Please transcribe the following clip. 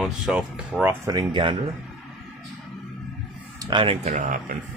Self-profiting gander. That ain't gonna happen.